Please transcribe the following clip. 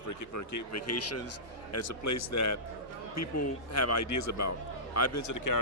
For vacations, and it's a place that people have ideas about. I've been to the Caribbean.